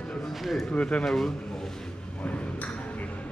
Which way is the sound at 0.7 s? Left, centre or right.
Left.